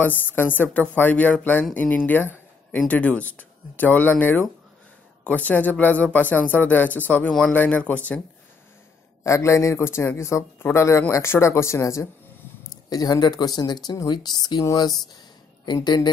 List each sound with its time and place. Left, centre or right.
0.0 s speech: left
2.0 s a sound: left
2.9 s speech: centre
9.2 s a man's voice: left
12.9 s speech: left
15.6 s speech: left